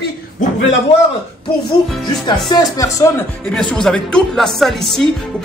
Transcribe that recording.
Vous pouvez l'avoir pour vous jusqu'à 16 personnes. Et bien sûr, vous avez toute la salle ici.